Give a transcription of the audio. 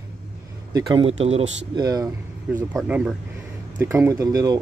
They come with the little, here's the part number. They come with a little